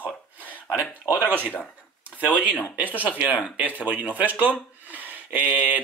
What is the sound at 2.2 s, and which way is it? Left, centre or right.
Speech, right.